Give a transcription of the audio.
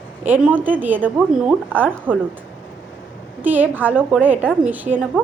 এর মধ্যে দিয়ে দেবো নুন আর হলুদ। দিয়ে ভালো করে এটা মিশিয়ে নেব।